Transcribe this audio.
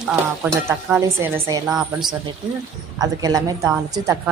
கொஞ்சம் தக்காளி சேவை செய்யலாம் அப்படின்னு சொல்லிட்டு அதுக்கு எல்லாமே தாளித்து தக்காளி.